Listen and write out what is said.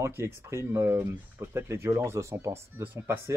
Qui exprime peut-être les violences de son passé.